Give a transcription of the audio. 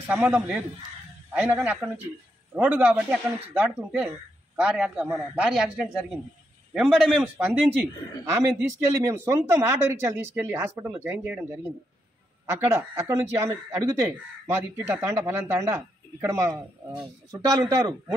సంబంధం లేదు. అయినా కానీ అక్కడ నుంచి రోడ్డు కాబట్టి అక్కడ నుంచి దాటుతుంటే మన లారీ యాక్సిడెంట్ జరిగింది. వెంబడే మేము స్పందించి ఆమెను తీసుకెళ్ళి మేము సొంత ఆటో రిక్షాలు తీసుకెళ్ళి హాస్పిటల్లో జాయిన్ చేయడం జరిగింది. అక్కడ నుంచి ఆమె అడిగితే మాది ఇట్టిట్ట తాండా ఫలానా తాండా, ఇక్కడ మా చుట్టాలు ఉంటారు.